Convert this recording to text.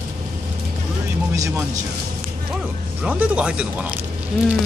古いもみじまんじゅう。これブランデーとか入ってんのかな。うん。